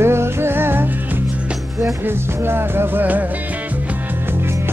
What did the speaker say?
De geslagen.